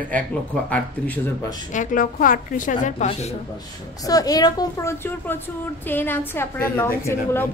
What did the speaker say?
1,38,500। 1,38,500। So এরকম প্রচুর প্রচুর চেন আছে, আপনারা লং চেনগুলো।